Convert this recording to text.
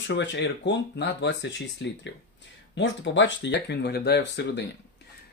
Висушувач Aircond на 26 літрів. Можете побачити, як він виглядає всередині.